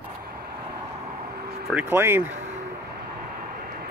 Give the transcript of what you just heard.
It's pretty clean.